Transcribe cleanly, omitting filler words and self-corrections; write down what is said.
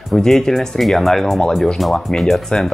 в деятельность регионального молодежного медиацентра.